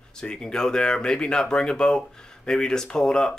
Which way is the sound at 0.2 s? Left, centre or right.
Centre.